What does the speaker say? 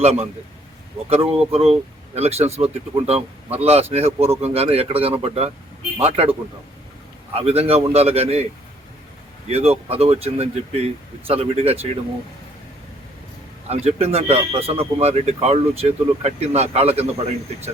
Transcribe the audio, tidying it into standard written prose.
మంది ఒకరు ఒకరు ఎలక్షన్స్లో తిట్టుకుంటాం, మరలా స్నేహపూర్వకంగానే ఎక్కడ కనపడ్డా మాట్లాడుకుంటాం. ఆ విధంగా ఉండాలి. కానీ ఏదో ఒక పదవి వచ్చిందని చెప్పి విచ్చలవిడిగా చేయడము. ఆమె చెప్పిందంట, ప్రసన్న కుమార్ రెడ్డి కాళ్ళు చేతులు కట్టి నా కాళ్ళ కింద పడండి తెచ్చాను.